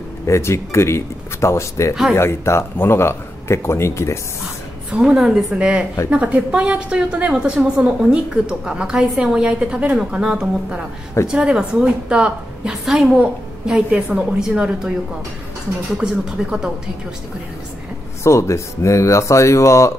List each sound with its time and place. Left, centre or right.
0.3 s speech: left
4.9 s a woman's voice: centre
16.3 s a woman's voice: centre
18.2 s speech: left